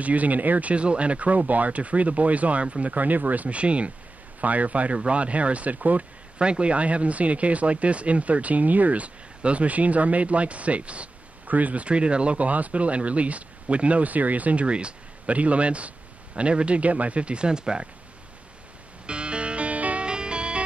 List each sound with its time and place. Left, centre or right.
0.0 s speech: right
2.6 s speech: right
3.0 s speech: right
3.4 s speech: right
4.4 s speech: right
6.3 s speech: right
11.4 s speech: right
11.8 s speech: right
12.4 s speech: right
15.2 s speech: right
19.0 s music: right
20.0 s music: right